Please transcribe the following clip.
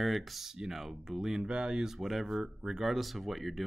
You know, Boolean values, whatever, regardless of what you're doing.